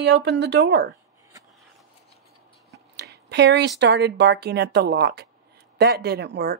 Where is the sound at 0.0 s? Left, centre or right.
Right.